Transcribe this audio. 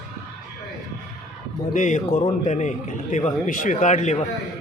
मध्ये हे करून त्याने हे केलं. ते बघ, पिशवी काढली बघ.